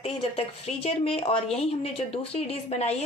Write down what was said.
हैं जब तक फ्रीजर में। और यही हमने जो दूसरी डिश बनाई है।